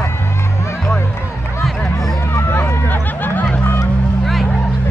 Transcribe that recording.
Right.